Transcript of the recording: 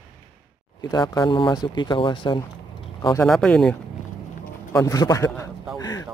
Kita akan memasuki kawasan apa ya ini? Konservasi.